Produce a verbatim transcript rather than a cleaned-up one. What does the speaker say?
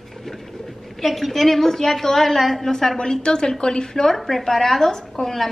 Y aquí tenemos ya todos los arbolitos del coliflor preparados con la